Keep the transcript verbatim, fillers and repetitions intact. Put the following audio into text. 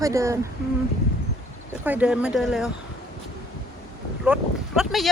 ค่อยเดินอืม ค่อยๆเดินไม่เดินเร็ว รถรถไม่เยอะ